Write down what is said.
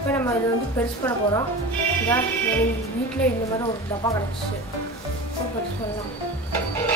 இப்போ நம்ம இதை வந்து பெருசு பண்ண போகிறோம். இதான் எங்கள் வீட்டில் இந்த மாதிரி ஒரு டப்பா கிடச்சிச்சு, இப்போ பெருசு பண்ணலாம்.